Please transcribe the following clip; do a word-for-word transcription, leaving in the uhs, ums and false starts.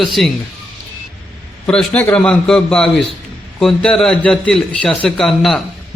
सिंग. प्रश्न क्रमांक बावीस. कोणत्या राज्यातील शासकांना?